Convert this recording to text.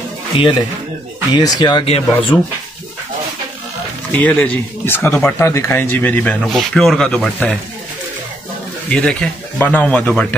ये ले, ये इसके आगे है बाजू, ये ले जी। इसका दुपट्टा दिखाएं जी मेरी बहनों को, प्योर का दुपट्टा है, ये देखें बना हुआ दुपट्टा।